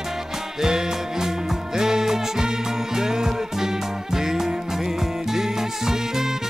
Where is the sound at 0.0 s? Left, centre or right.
Centre.